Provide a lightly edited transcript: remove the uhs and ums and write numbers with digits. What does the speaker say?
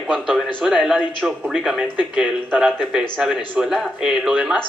En cuanto a Venezuela, él ha dicho públicamente que él dará TPS a Venezuela. Lo demás.